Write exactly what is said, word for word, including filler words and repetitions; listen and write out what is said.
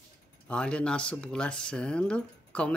Olha o nosso bolo assando. Como